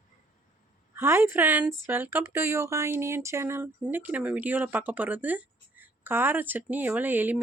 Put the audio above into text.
Hi friends, welcome to Yoga Iniyan channel. இன்றைக்கி நம்ம வீடியோவில் பார்க்க போகிறது கார சட்னி எவ்வளோ.